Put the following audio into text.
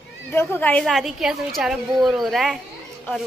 देखो गाइस आदि कैसे बेचारा बोर हो रहा है और।